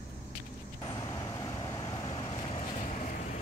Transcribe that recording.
(no speech)